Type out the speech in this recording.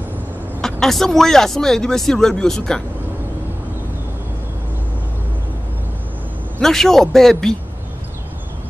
Asɛm wei yɛ asɛm a yɛde bɛsi radio so ka. Na hwɛ ɔbaa bi.